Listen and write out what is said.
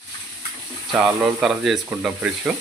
చాలా రోజుల తర్వాత చేసుకుంటాం ఫ్రెష్.